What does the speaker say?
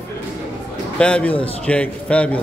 Fabulous, Jake. Fabulous.